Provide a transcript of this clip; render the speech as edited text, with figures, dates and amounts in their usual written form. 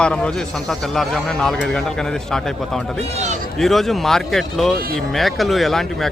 వారం రోజు ఈ సంత తెల్లారుజామునే 4-5 గంటలకు అనేది స్టార్ట్ అయిపోతూ ఉంటుంది. ఈరోజు మార్కెట్లో ఈ మేకలు ఎలాంటి మేకలు